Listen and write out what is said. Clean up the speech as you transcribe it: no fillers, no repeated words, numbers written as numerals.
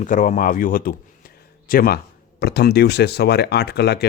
કરવામાં આવ્યું હતું, જેમાં પ્રથમ દિવસે સવારે 8 કલાકે.